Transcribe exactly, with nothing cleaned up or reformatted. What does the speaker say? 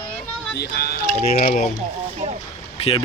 ดีครับ สวัสดีครับผม เพีย